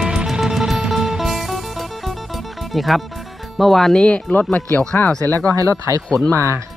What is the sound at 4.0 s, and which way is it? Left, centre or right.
Speech, left.